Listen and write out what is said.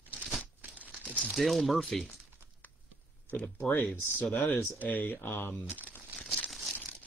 It's Dale Murphy for the Braves. So that is a